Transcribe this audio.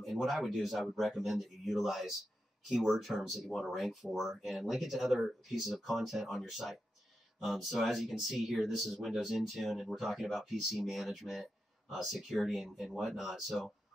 And what I would do is I would recommend that you utilize keyword terms that you want to rank for and link it to other pieces of content on your site. So as you can see here, this is Windows Intune, and we're talking about PC management, security, and whatnot. So